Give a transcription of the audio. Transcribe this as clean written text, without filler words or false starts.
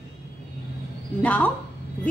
Now we